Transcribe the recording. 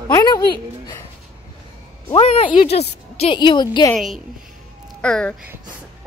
Why not you just get you a game? Or.